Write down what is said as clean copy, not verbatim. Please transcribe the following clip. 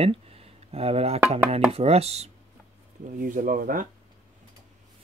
But that'll come in handy for us. We'll use a lot of that.